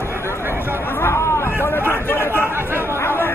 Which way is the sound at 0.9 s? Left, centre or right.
Left.